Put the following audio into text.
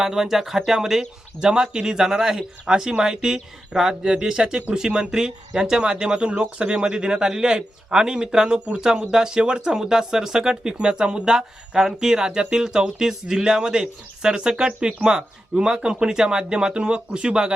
बांधवांच्या खात्यामध्ये जमा केली जाणार आहे, अशी माहिती देशाचे कृषी मंत्री यांच्या माध्यमातून लोकसभेमध्ये देण्यात आलेली आहे. आणि मित्रांनो, पुढचा मुद्दा, शेवटचा मुद्दा, सरसकट पीक विम्याचा मुद्दा, कारण की राज्यातील 34 जिल्ह्यामध्ये सरसकट पीक विमा विमा कंपनीच्या माध्यमातून व कृषी विभागाच्या.